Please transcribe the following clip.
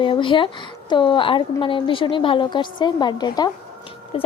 বইয়া। তো আর মানে ভীষণই ভালো কাটছে বার্থডেটা। তো।